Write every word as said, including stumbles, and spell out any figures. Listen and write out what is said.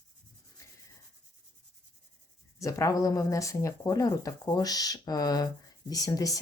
За правилами внесення кольору також вісімдесят.